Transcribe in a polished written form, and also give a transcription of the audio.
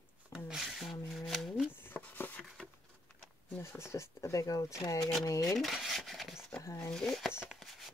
And this Mommy Rose. And this is just a big old tag I made just behind it.